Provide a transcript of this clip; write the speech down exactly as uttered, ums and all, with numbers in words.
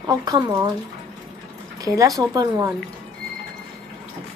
Oh, come on. Okay, let's open one.